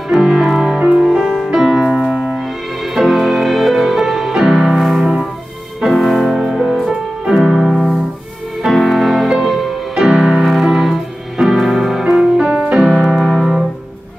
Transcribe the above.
(no speech)